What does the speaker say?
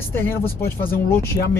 Esse terreno você pode fazer um loteamento.